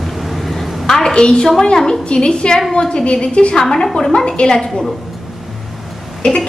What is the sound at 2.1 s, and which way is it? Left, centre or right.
A woman's voice, left.